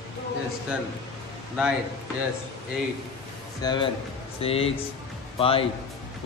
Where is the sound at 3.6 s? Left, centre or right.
Centre.